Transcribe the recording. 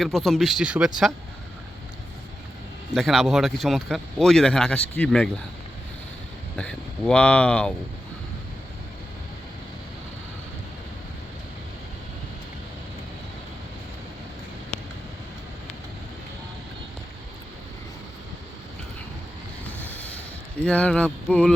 প্রথম বৃষ্টির শুভেচ্ছা। দেখেন আবহাওয়াটা কি চমৎকার। ওই যে দেখেন আকাশ কি মেঘলা, দেখেন ওয়াও। ইয়া রাব্বুল।